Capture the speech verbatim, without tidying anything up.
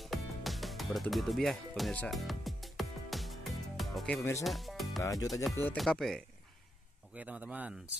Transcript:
Bertubi-tubi ya pemirsa. Oke pemirsa, lanjut aja ke T K P. Oke teman-teman.